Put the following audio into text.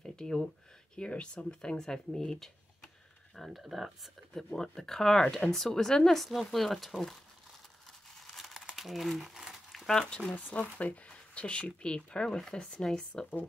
Video. Here are some things I've made, and that's the card. And so it was in this lovely little, wrapped in this lovely tissue paper with this nice little